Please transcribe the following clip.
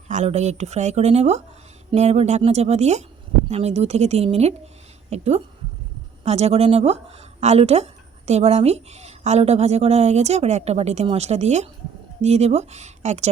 আলুটাকে একটু ফ্রাই করে নেব। নেওয়ার পর ঢাকনা চাপা দিয়ে আমি 2 থেকে 3 মিনিট একটু ভাজা করে নেব আলুটা। তো এবার আমি আলুটা ভাজা করা হয়ে গেছে। এবার একটা বাটিতে মশলা দিয়ে দিয়ে দেবো 1 চা।